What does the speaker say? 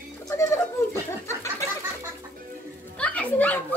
Ano na punta?